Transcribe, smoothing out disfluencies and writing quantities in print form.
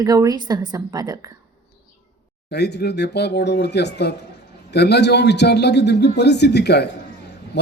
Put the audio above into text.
गवळी, सहसंपादक. काही तिकडे नेपाळ बॉर्डरवरती असतात. त्यांना जेव्हा विचारलं की नेमकी परिस्थिती काय?